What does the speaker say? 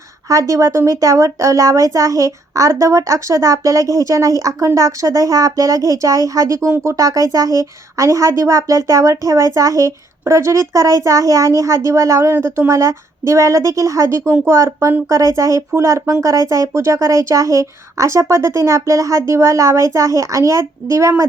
हा दिवा तुम्ही त्यावर लावायचा आहे. अर्धवट अक्षदा आपल्याला घ्यायच्या नाही, अखंड अक्षदा ह्या आपल्याला घ्यायच्या आहे. हळदी कुंकू टाकायचा आहे आणि हा दिवा आपल्याला त्यावर ठेवायचा आहे, प्रज्वलित करायचा आहे. आणि हा दिवा लावल्यानंतर तुम्हाला दिव्याला देखील हळदी कुंकू अर्पण करायचं आहे, फूल अर्पण करायचं आहे, पूजा करायची आहे. अशा पद्धतीने आपल्याला हा दिवा लावायचा आहे. आणि या दिव्यामध्ये